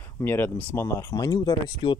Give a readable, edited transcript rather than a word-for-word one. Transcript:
У меня рядом с монархом Анюта растет.